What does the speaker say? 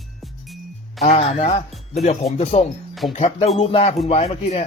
นะแล้วเดี๋ยวผมจะส่ง ผมแคปได้รูปหน้าคุณไว้เมื่อกี้เนี่ย